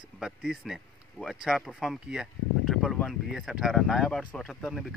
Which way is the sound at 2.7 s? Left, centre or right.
Centre.